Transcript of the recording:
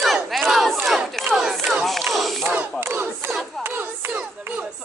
Nemá opar, buďte. Má opar, má opar.